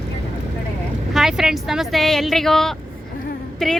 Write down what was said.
Hi friends, ನಮಸ್ತೆ ಎಲ್ರಿಗೂ. Three.